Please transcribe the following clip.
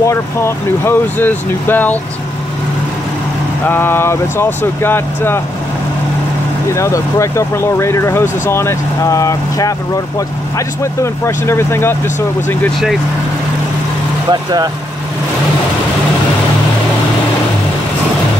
Water pump, new hoses, new belt. It's also got, you know, the correct upper and lower radiator hoses on it, cap and rotor plugs. I just went through and freshened everything up just so it was in good shape. But